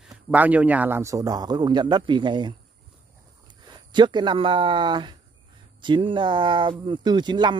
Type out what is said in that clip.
Bao nhiêu nhà làm sổ đỏ cuối cùng nhận đất vì ngày trước cái năm 94 95.